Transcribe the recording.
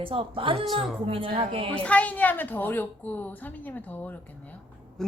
많은 그렇죠. 고민을 하게. 그럼 4인이 하면 더 어렵고 3인이 하면 더 어렵겠네요.